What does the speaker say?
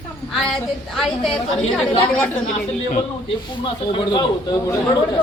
आळ्या ते आळी तयार करून आणि हे जे झाडं लावायची. ग्राउंड असं लेवल नव्हते, पूर्ण असं खडकाळ होतं, दगड होते.